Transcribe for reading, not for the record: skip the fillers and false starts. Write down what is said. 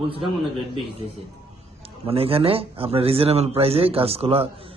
বলছিলাম অনেক রেট বেশি চাইছে। মানে এখানে আপনার রিজনেবল প্রাইসে কাজগুলো।